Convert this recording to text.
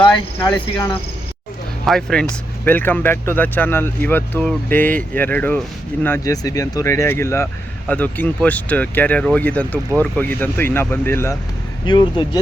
ಬಾಯ್, ನಾಳೆ ಸಿಗೋಣ. Hi friends, welcome back to the channel. ಇವತ್ತು ಡೇ 2. ಇನ್ನು JCB ಅಂತೂ ರೆಡಿ ಆಗಿಲ್ಲ. ಅದು king post carrier ಹೋಗಿದ್ದಂತೂ, ಬೋರ್ಕ್ ಹೋಗಿದ್ದಂತೂ ಇನ್ನೂ ಬಂದಿಲ್ಲ. ಇವ್ರದ್ದು.